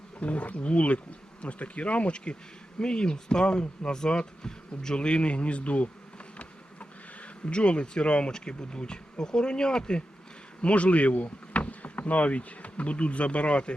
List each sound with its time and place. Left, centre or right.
0.2 s speech: left
7.4 s speech: left
10.6 s speech: left